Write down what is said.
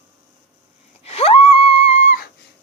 Ha!